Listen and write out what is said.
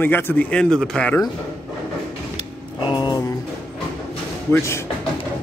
I got to the end of the pattern, which